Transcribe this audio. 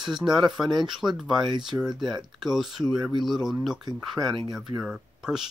This is not a financial advisor that goes through every little nook and cranny of your personal.